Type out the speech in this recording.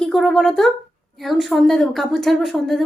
কী করবো বলো তো, এখন সন্ধ্যা দেবো, কাপড় ছাড়বো, সন্ধ্যা দেবো।